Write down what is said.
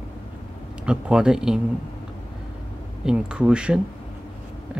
A quarter inclusion.